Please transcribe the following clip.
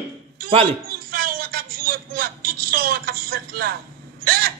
Pale. Tout moun sa yo wè k ap joure pou ak tout sa w wè k ap fèt la. Eh!